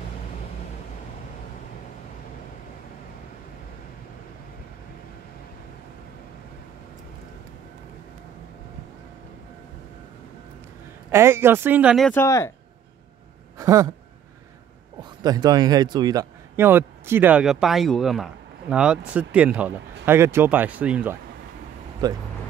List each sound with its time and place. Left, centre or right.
11.1 s a man's voice: centre
12.1 s speech: centre
13.6 s a sound: centre
15.0 s a man's voice: centre
22.0 s a man's voice: centre